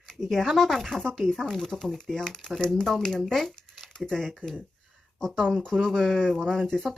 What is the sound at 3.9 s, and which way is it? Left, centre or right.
Speech, left.